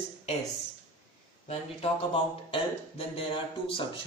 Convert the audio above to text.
S. When we talk about L, then there are two subshells.